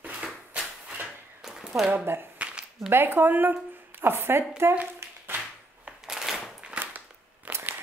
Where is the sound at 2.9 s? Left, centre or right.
Right.